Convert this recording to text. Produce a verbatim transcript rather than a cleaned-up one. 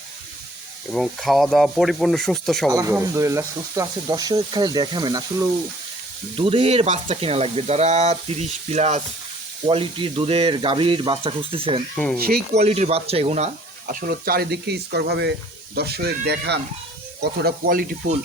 এবং খাওয়া দাওয়া পরিপূর্ণ সুস্থ সবল গরু। আলহামদুলিল্লাহ সুস্থ আছে। দর্শক খালি দেখাবেন, আসলে দুধের বাচ্চা কেনা লাগবে। যারা তিরিশ প্লাস কোয়ালিটির দুধের গাভীর বাচ্চা খুঁজতেছেন, হুম। সেই কোয়ালিটির বাচ্চা এগুনা। আসলে চারিদিকে স্কোয়ারভাবে দর্শক দেখান কতটা কোয়ালিটি ফুল।